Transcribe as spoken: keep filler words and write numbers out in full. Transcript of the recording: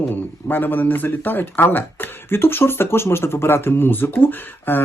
В мене вони не залітають, але в YouTube Shorts також можна вибирати музику. Е,